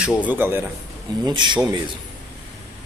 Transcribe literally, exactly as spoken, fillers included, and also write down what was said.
Show, viu, galera? Muito show mesmo.